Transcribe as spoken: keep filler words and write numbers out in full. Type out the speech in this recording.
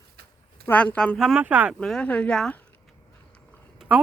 หวานตามธรรมชาติ ไม่ได้ใส่ยา เอา